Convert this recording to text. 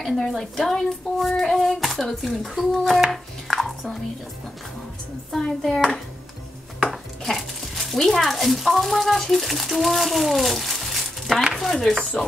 And they're like dinosaur eggs, so it's even cooler. So let me just let that off to the side there. Okay, we have an, oh my gosh, he's adorable. Dinosaurs are so